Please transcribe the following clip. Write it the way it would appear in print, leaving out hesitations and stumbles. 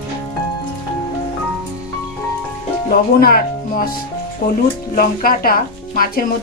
লবণ আর হলুদ লঙ্কাটা মাছের মধ্যে।